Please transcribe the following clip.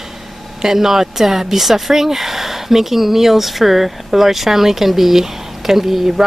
and not be suffering. Making meals for a large family can be rough.